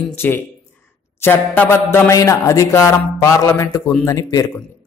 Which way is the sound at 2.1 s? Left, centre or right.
Left.